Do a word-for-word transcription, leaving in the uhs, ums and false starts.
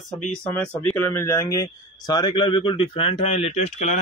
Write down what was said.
सभी इस समय सभी कलर मिल जाएंगे, सारे कलर बिल्कुल डिफरेंट हैं, लेटेस्ट कलर।